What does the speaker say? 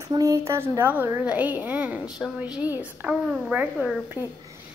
$28,000, 8 inch. I'm like, geez, our regular.